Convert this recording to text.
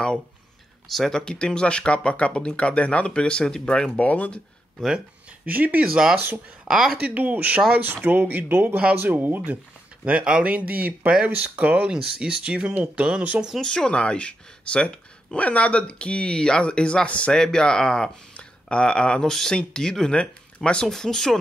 Certo? Aqui temos a capa do encadernado pelo excelente Brian Bolland, né? Gibizaço, a arte do Charles Soule e Doug Hazlewood, né? Além de Paris Collins e Steve Montano, são funcionais, certo? Não é nada que exacerbe a nossos sentidos, né? Mas são funcionais.